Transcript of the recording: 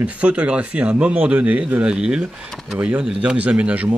Une photographie à un moment donné de la ville. Vous voyez, les derniers aménagements.